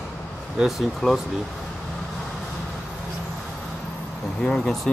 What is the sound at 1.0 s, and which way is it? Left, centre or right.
Speech, centre.